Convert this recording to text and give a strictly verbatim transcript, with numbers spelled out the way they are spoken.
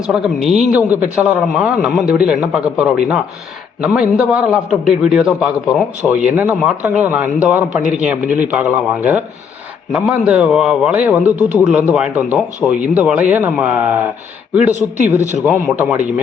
வணக்கம். நீங்கள் உங்கள் பெட்சாளரமா நம்ம இந்த வீடியோவில் என்ன பார்க்க போகிறோம் அப்படின்னா, நம்ம இந்த வாரம் loft update video தான் பார்க்க போகிறோம். ஸோ என்னென்ன மாற்றங்களை நான் இந்த வாரம் பண்ணியிருக்கேன் அப்படின்னு சொல்லி பார்க்கலாம் வாங்க. நம்ம இந்த வ- வலையை வந்து தூத்துக்குடியிலேருந்து வாங்கிட்டு வந்தோம். ஸோ இந்த வலையை நம்ம வீடை சுற்றி விரிச்சிருக்கோம் மொட்டை மாடிக்குமே.